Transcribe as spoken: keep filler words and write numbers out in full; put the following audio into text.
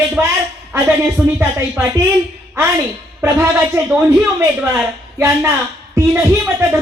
उमेदवार आदरणीय सुनीताताई पाटील आणि प्रभागाचे दोन्ही उमेदवार यांना तीनही मतं.